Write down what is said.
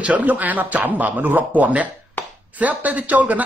ច្រើនខ្ញុំអានអត់ចំបាទមនុស្សរាប់ពាន់នាក់ស្រាប់តែទៅចូលគណៈ។